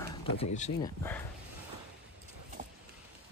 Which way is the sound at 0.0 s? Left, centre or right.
Centre.